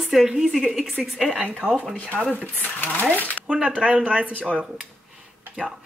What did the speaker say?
Das ist der riesige XXL-Einkauf und ich habe bezahlt 133 Euro. Ja.